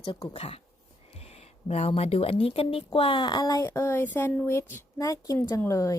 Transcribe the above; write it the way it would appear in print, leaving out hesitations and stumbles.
จูกุค่ะ เรามาดูอันนี้กันดีกว่า อะไรเอ่ยแซนด์วิช น่ากินจังเลย